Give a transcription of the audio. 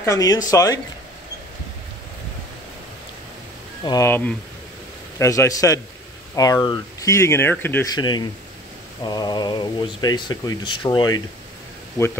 On the inside, as I said, our heating and air conditioning was basically destroyed with the